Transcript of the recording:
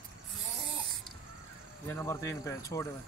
ये नंबर 3 पे छोड़ दें।